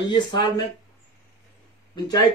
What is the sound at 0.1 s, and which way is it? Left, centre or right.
Speech, centre.